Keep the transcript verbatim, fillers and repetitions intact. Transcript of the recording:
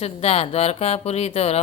सुद्धा द्वारकापुरीत.